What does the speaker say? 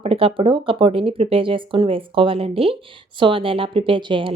అప్పటికప్పుడు ఒక పొడిని ప్రిపేర్ చేసుకుని వేసుకోవాలండి. సో అది ఎలా ప్రిపేర్ చేయాలి?